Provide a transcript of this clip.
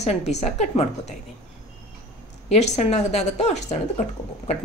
ಸಣ್ಣ ಪೀಸಾಗಿ ಕಟ್ ಮಾಡ್ಕೋತಾ ಇದ್ದೀನಿ. ಎಷ್ಟು ಸಣ್ಣದಾಗುತ್ತೋ ಅಷ್ಟು ಸಣ್ಣದು ಕಟ್.